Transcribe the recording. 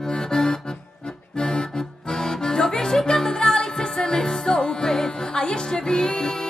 Do věží katedrály chce se mi vstoupit a ještě víc.